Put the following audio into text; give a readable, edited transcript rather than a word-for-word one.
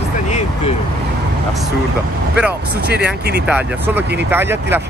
Sta niente. Assurdo. Però succede anche in Italia, solo che in Italia ti lasciano.